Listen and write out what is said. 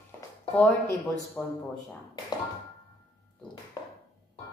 4 tablespoon po siya. 2.